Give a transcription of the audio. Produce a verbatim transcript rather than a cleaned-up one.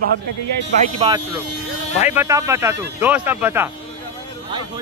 भागने गई है। इस भाई की बात सुनो भाई, बता बता तू दोस्त, अब बता।